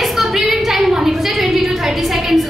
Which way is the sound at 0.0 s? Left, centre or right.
Centre.